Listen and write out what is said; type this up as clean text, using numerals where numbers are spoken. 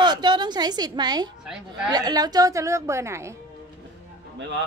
โจต้องใช้สิทธิ์ไหม ใช้ แล้วโจจะเลือกเบอร์ไหน ไม่ว่า